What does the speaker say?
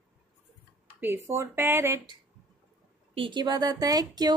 P for parrot. P के बाद आता है Q.